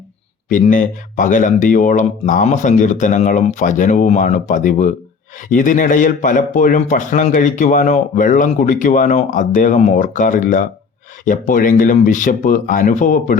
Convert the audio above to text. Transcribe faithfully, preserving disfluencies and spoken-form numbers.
പിന്നെ പകലന്തിയോളം നാമസങ്കീർത്തനങ്ങളും ഭജനവുമാണ് പതിവ്. ഇതിനിടയിൽ പലപ്പോഴും ഭക്ഷണം കഴിക്കുവാനോ വെള്ളം കുടിക്കുവാനോ അദ്ദേഹം ഓർക്കാറില്ല. എപ്പോഴെങ്കിലും വിശപ്പ് അനുഭവപ്പെടു.